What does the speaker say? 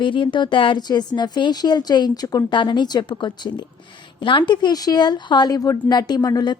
వీర్యంతో తయారు చేసిన ఫేషియల్ చేయించుకుంటానని చెప్పుకొచ్చింది. ఇలాంటి ఫేషియల్ హాలీవుడ్ నటీమణులకు